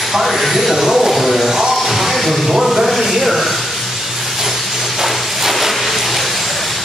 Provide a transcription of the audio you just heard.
Carter getting the roll over there. All kinds of doors back in here.